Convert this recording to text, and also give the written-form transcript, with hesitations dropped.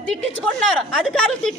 తిట్టించుకుంటున్నారు అధికారులు.